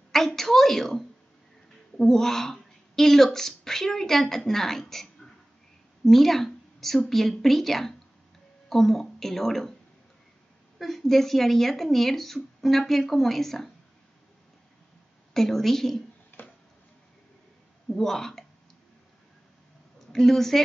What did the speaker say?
I told you. Wow, it looks prettier than at night. Mira, su piel brilla como el oro. Desearía tener una piel como esa. Te lo dije. Wow. Luce.